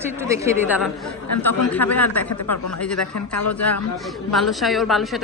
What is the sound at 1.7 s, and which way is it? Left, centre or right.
A woman's voice, centre.